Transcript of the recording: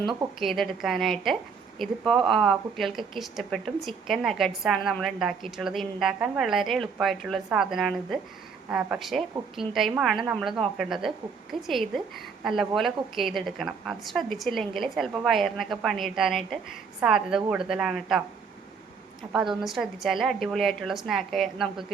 ഒന്ന് കുക്ക് ചെയ്തെടുക്കാനായിട്ട്. ഇതിപ്പോൾ കുട്ടികൾക്കൊക്കെ ഇഷ്ടപ്പെട്ടും ചിക്കൻ നഗറ്റ്സാണ് നമ്മൾ ഉണ്ടാക്കിയിട്ടുള്ളത്. ഉണ്ടാക്കാൻ വളരെ എളുപ്പമായിട്ടുള്ളൊരു സാധനമാണിത്. പക്ഷേ കുക്കിംഗ് ടൈമാണ് നമ്മൾ നോക്കേണ്ടത്. കുക്ക് ചെയ്ത് നല്ലപോലെ കുക്ക് ചെയ്തെടുക്കണം. അത് ശ്രദ്ധിച്ചില്ലെങ്കിൽ ചിലപ്പോൾ വയറിനൊക്കെ പണി കിട്ടാനായിട്ട് സാധ്യത കൂടുതലാണ് കേട്ടോ. അപ്പോൾ അതൊന്ന് ശ്രദ്ധിച്ചാൽ അടിപൊളിയായിട്ടുള്ള സ്നാക്ക് നമുക്ക്.